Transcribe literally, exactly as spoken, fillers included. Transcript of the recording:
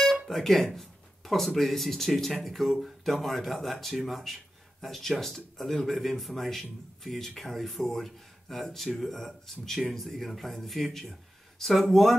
But again, possibly this is too technical, don't worry about that too much. That's just a little bit of information for you to carry forward uh, to uh, some tunes that you're going to play in the future. So why